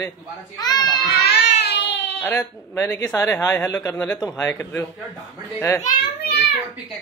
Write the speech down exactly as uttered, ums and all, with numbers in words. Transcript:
अरे मैंने की सारे हाय हेलो करने लगे, तुम हाय कर रहे हो हैं?